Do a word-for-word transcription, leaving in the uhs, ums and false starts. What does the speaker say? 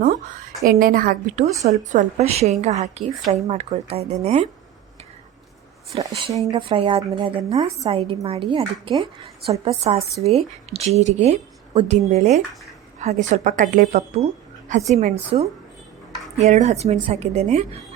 ಎಣ್ಣೆನ ಹಾಕಿಬಿಟ್ಟು ಸ್ವಲ್ಪ ಸ್ವಲ್ಪ ಶೇಂಗಾ ಹಾಕಿ ಫ್ರೈ ಮಾಡ್ಕೊಳ್ತಾ ಇದ್ದೇನೆ. ಫ್ರೈ ಶೇಂಗಾ ಫ್ರೈ ಆದಮೇಲೆ ಅದನ್ನು ಸೈಡಿ ಮಾಡಿ ಅದಕ್ಕೆ ಸ್ವಲ್ಪ ಸಾಸಿವೆ, ಜೀರಿಗೆ, ಉದ್ದಿನಬೇಳೆ, ಹಾಗೆ ಸ್ವಲ್ಪ ಕಡಲೆಪಪ್ಪು, ಹಸಿಮೆಣಸು, ಎರಡು ಹಸಿಮೆಣಸು ಹಾಕಿದ್ದೇನೆ.